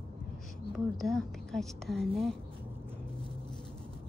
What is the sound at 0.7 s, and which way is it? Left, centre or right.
A woman's voice, centre.